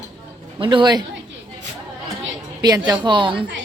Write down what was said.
มึงดูเฮ้ย เปลี่ยนเจ้าของ